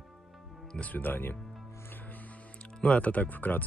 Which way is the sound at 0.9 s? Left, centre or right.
Left.